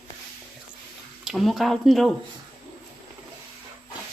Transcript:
Amo kal tin ro.